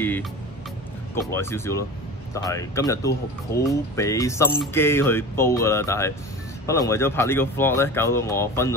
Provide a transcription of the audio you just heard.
焗耐少少咯。但係今日都好俾心機去煲㗎啦，但係可能為咗拍呢個 vlog 咧，搞到我分。